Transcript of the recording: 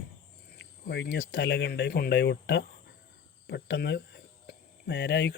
ഒഴിഞ്ഞ സ്ഥലമൊക്കെ ഉണ്ടെങ്കിൽ കൊണ്ടുപോയി വിട്ടാൽ പെട്ടെന്ന് നേരായി.